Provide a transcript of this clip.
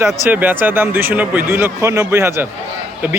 যাচ্ছে, বেচার দাম 290, 2,90,000। তো।